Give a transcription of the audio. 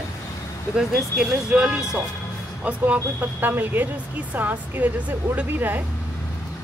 Because their skin is really soft. और उसको वहाँ कोई पत्ता मिल गया जो इसकी सांस की वजह से उड़ भी रहा है।